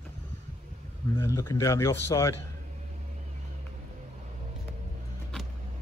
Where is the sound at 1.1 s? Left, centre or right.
Centre.